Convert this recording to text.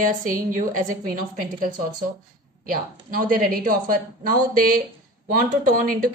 They are seeing you as a Queen of Pentacles also. Yeah, now they're ready to offer. Now they want to turn into